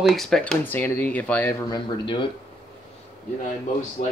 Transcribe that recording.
Expect Twinsanity if I ever remember to do it. You know, I most